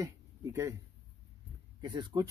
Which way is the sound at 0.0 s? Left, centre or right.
Centre.